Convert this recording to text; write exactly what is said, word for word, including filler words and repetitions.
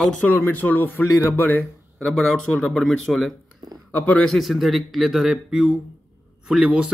Outsole और midsole वो fully rubber है, rubber outsole, rubber midsole है। अपर वैसे ही सिंथेटिक लेदर है, PU fully wash.